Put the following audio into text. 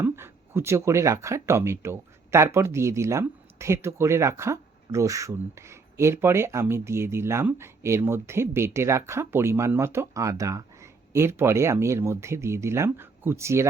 কুচো করে রাখা টমেটো। তারপর দিয়ে দিলাম থেতো করে রাখা রসুন। এরপরে আমি দিয়ে দিলাম এর মধ্যে বেটে রাখা পরিমাণ মতো আদা। এরপরে আমি এর মধ্যে দিয়ে দিলাম কুচিয়ে।